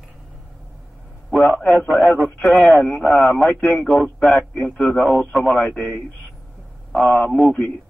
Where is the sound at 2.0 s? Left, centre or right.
Left.